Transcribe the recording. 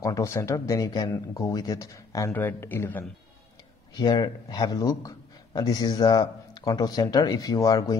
Control Center, then you can go with it Android 11. Here, have a look. This is the control center. If you are going